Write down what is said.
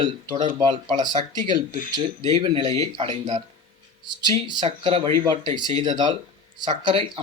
தொடர்பால் பல சக்திகள் பெற்று தெய்வ நிலையை அடைந்தார். ஸ்ரீ சக்கர வழிபாட்டை செய்ததால் சர்க்கரை.